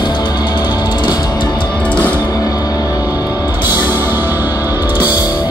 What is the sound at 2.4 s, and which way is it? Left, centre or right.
Music, left.